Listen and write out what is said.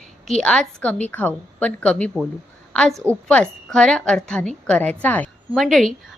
की आज कमी खाऊ पण कमी बोलू, आज उपवास खऱ्या अर्थाने करायचा आहे. मंडळी.